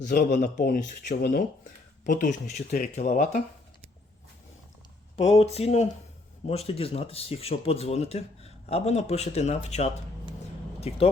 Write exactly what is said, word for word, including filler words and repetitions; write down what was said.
Зроблена повністю з чавуну, потужність чотири кіловати. Про ціну можете дізнатися, якщо подзвоните або напишете нам в чат TikTok.